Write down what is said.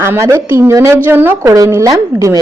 আমাদের তিনজনের জন্য করে নিলাম ডিমের।